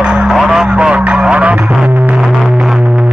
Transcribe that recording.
Arambagh, Arambagh.